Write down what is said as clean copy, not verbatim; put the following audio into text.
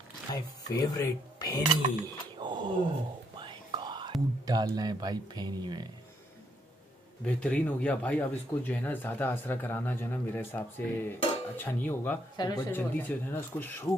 My favourite pheni, oh my God, दूध डालना है भाई फेनी में। बेहतरीन हो गया भाई। अब इसको जो है ना ज़्यादा असरा कराना जो है ना मेरे हिसाब से अच्छा नहीं होगा, तो बस जल्दी से जो है ना इसको शुरू।